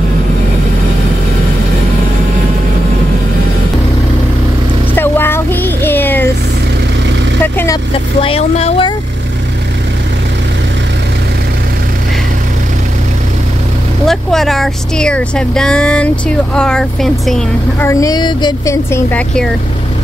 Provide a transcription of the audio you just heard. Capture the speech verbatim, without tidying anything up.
So while he is hooking up the flail mower, look what our steers have done to our fencing, our new good fencing back here.